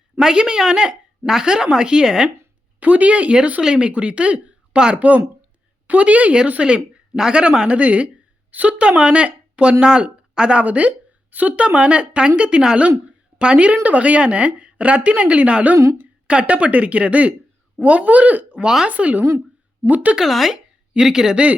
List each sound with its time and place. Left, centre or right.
0.2 s a woman's voice: centre
2.8 s a woman's voice: right
13.1 s a sound: right
13.8 s speech: right
20.1 s a woman's voice: centre